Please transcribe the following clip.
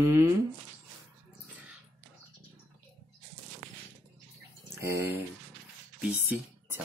嘿，必须。